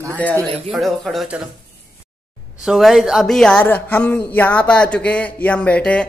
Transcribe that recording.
खड़े हो, खड़े हो, चलो। सो गाइस अभी यार हम यहाँ पर आ चुके हैं, ये हम बैठे हैं।